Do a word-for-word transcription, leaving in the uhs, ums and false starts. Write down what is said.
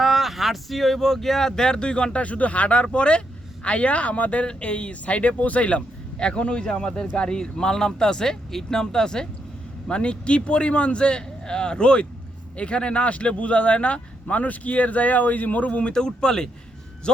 হাঁটছি হইব গিয়া দেড় দুই ঘন্টা শুধু হাঁটার পরে আইয়া আমাদের এই সাইডে পৌঁছাইলাম। এখন ওই যে আমাদের গাড়ির মাল নামতা আছে, ইট নামতা আছে। মানে কি পরিমাণ যে রোদ, এখানে না আসলে বোঝা যায় না। মানুষ কি এর যাইয়া ওই যে মরুভূমিতে উঠপালে।